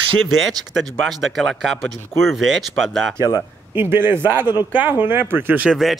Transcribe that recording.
Chevette, que tá debaixo daquela capa de um Corvette pra dar aquela embelezada no carro, né? Porque o Chevette